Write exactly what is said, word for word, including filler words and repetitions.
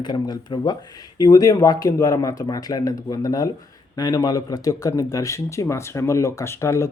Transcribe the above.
కనికరం గల ప్రభువా, ఈ ఉదయం వాక్యం ద్వారా మాతో మాట్లాడినందుకు వందనాలు నాయన. మాలో ప్రతి ఒక్కరిని దర్శించి మా శ్రమల్లో, కష్టాల్లో.